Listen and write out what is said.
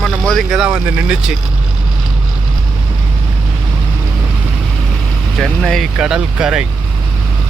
பண்ணும்போது இங்கே தான் வந்து நின்றுச்சு. சென்னை கடற்கரை.